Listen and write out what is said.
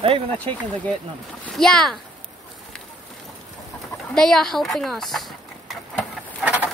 Even the chickens are getting them. Yeah. They are helping us.